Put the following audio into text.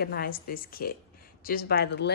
Recognize this kit just by the